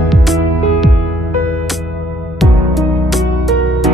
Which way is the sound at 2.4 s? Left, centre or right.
Centre.